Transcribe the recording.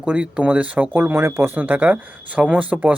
করি তোমাদের সকল মনে প্রশ্ন থাকা সমস্ত প্রশ্ন।